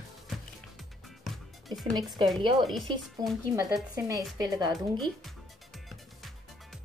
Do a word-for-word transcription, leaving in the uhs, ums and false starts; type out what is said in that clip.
इसे मिक्स कर लिया और इसी स्पून की मदद से मैं इस पे लगा दूंगी।